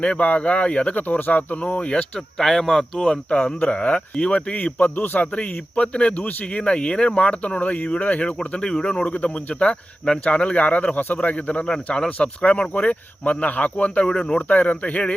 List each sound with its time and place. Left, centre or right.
0.0 s speech: left
2.1 s speech: centre
3.2 s speech: left
8.4 s speech: centre
9.0 s speech: left
14.0 s speech: left
14.3 s speech: left